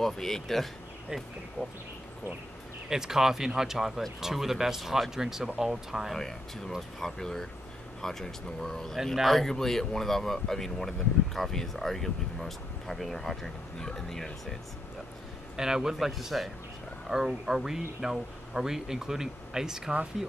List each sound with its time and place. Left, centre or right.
0.0 s speech: centre
1.6 s speech: left
2.9 s speech: centre
7.0 s speech: centre
8.9 s speech: centre
15.5 s speech: centre